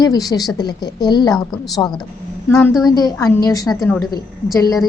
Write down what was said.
വിശേഷത്തിലേക്ക് എല്ലാവർക്കും സ്വാഗതം. നന്ദുവിന്റെ അന്വേഷണത്തിനൊടുവിൽ ജ്വല്ലറി.